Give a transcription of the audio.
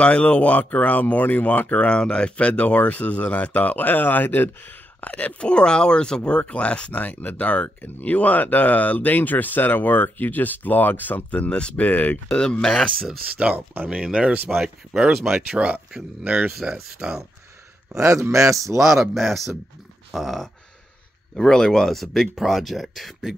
My little walk around, morning walk around, I fed the horses and I thought, well, I did 4 hours of work last night in the dark. And you want a dangerous set of work, you just log something this big. A massive stump. I mean, there's my truck and there's that stump. That's a lot of massive, it really was a big project, big.